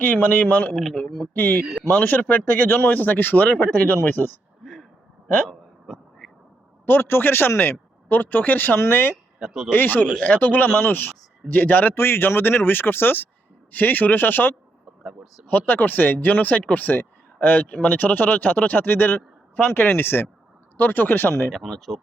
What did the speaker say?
কি মানে কি মানুষের পেট থেকে জন্ম হয়েছিস নাকি শুয়ারের পেট থেকে জন্ম হয়েছিস? হ্যাঁ, তোর চোখের সামনে এই এতগুলা মানুষ যারে তুই জন্মদিনের উইশ করছিস, সেই স্বৈরশাসক হত্যা করছে, জেনোসাইড করছে, মানে ছোট ছোট ছাত্র ছাত্রীদের প্রাণ কেড়ে নিছে তোর চোখের সামনে। এখনো চোখ।